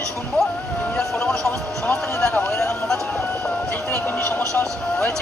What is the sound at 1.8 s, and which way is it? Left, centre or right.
Run, centre.